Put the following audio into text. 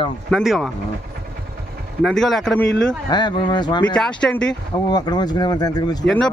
నందిగామా? నందిగామలో ఎక్కడ మీ ఇల్లు? మీ క్యాస్ట్ ఏంటి? ఎన్నో.